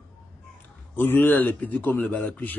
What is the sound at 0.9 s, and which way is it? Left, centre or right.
A man's voice, left.